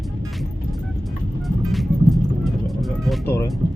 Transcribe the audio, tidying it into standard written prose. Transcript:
Agak kotor ya.